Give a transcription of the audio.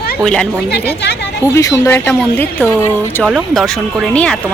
পৈলান মন্দিরে। খুবই সুন্দর একটা মন্দির, তো চলো দর্শন করে নিই আর তোমার।